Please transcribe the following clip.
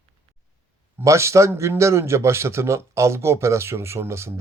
Maçtan günler önce başlatılan algı operasyonu sonrasında.